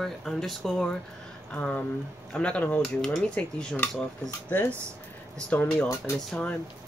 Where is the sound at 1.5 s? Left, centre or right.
Centre.